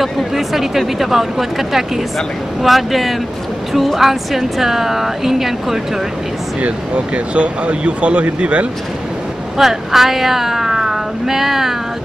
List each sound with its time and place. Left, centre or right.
0.0 s speech: centre
7.3 s speech: right
9.6 s speech: centre